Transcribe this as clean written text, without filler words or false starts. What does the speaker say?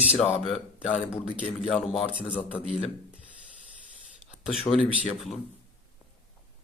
Abi. Yani buradaki Emiliano Martinez hatta diyelim. Hatta şöyle bir şey yapalım.